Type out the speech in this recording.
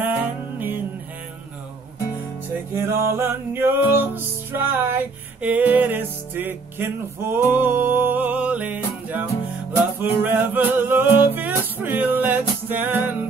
Hand in hand, oh, take it all on your stride. It is sticking, falling down. Love forever, love is free. Let's stand.